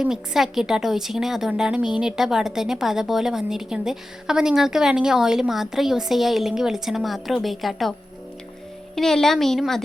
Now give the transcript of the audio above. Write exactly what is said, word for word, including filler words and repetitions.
Mix ആക്കിയിട്ടാട്ടോ ഒഴിച്ചിരിക്കണേ. അതുകൊണ്ടാണ് മീനിട്ട പാടെ തന്നെ പത പോലെ വന്നിരിക്കുന്നത്. അപ്പോൾ നിങ്ങൾക്ക് വേണമെങ്കിൽ ഓയിൽ മാത്രം യൂസ് ചെയ്യുക, ഇല്ലെങ്കിൽ വെളിച്ചെണ്ണ മാത്രം ഉപയോഗിക്കാം കേട്ടോ. ഇനി എല്ലാ മീനും അതിൽ.